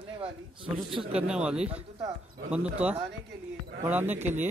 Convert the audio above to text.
सुनिश्चित करने वाली बंधुता बढ़ाने के लिए।